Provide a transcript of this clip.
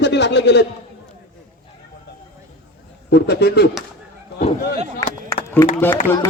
साठी लागले गेलेत. पुढचा चेंडू, सुंदर चेंडू.